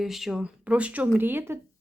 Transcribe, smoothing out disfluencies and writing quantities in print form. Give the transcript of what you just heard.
Про що мрієте,